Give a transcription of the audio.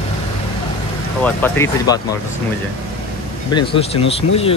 Вот, по 30 бат можно смузи. Блин, слушайте, ну смузи